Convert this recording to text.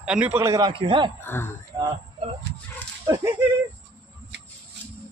एनु पकड़ के राखियो है। हाँ।